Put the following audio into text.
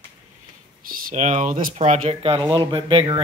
So this project got a little bit bigger